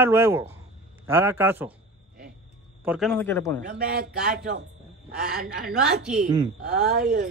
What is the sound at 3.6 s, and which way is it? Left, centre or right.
A woman's voice, right.